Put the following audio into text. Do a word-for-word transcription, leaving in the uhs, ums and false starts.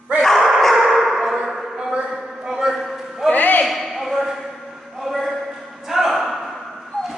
Break. Over, over, over, over, Good. Over, over, tunnel.